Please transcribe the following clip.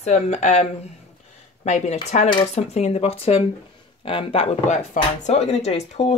Some maybe Nutella or something in the bottom. That would work fine. So what we're going to do is pour